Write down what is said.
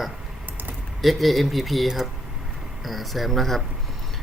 XAMPP ครับ XAMPP นะครับ